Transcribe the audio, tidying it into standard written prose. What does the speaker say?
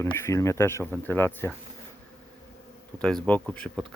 Którymś filmie też o wentylacja. Tutaj z boku przy